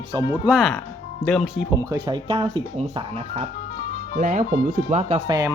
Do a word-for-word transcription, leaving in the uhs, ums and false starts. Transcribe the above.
สมมุติว่าเดิมทีผมเคยใช้ เก้าสิบ องศานะครับ แล้วผมรู้สึกว่ากาแฟ